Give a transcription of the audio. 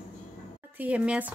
የሚያስ